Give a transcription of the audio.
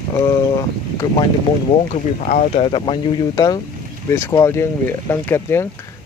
គឺបាញ់ដំបូងដំបូងគឺវាផ្អើលតែបាញ់យូរយូរទៅវាស្គាល់យើងវាដឹងចិត្តយើង។